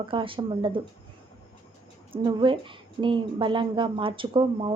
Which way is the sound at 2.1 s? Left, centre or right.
Centre.